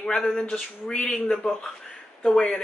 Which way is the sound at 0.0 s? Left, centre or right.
Centre.